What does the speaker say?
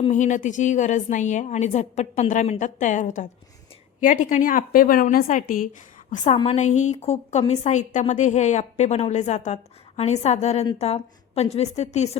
मेहनतीचीही गरज नाही आहे आणि झटपट 15 मिनटात तयार होतात. या ठिकाणी आप्पे बनवण्यासाठी सामानही खूप कमी साहित्यामध्ये हे आप्पे बनवले जातात आणि साधारणतः 25 ते 30.